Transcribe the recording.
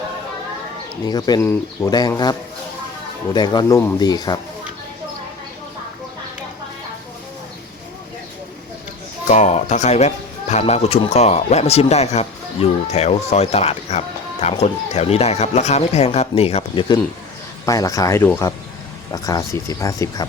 นี่ก็เป็นหมูแดงครับ หมูแดงก็นุ่มดีครับ ก็ถ้าใครแวะผ่านมากุดชุมก็แวะมาชิมได้ครับ อยู่แถวซอยตลาดครับ ถามคนแถวนี้ได้ครับ ราคาไม่แพงครับนี่ครับผมจะขึ้นป้ายราคาให้ดูครับ ราคา 40-50 ครับ